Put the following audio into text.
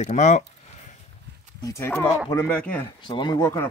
Take them out. You take them out, put them back in. So let me work on a